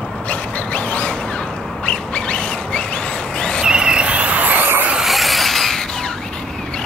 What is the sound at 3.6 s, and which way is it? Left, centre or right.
Vehicle, right.